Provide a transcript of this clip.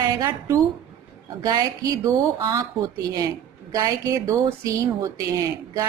आएगा टू। गाय की दो आंख होती हैं, गाय के दो सींग होते हैं।